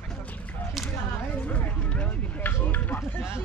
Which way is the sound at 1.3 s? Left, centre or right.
Left.